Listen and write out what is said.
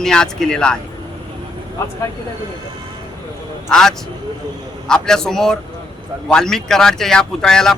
आज केलेला आहे. आज आपल्या समोर वाल्मिक कराडच्या या पुतळ्याला.